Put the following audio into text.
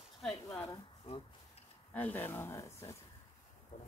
Tre var der. Alt andet har jeg sat.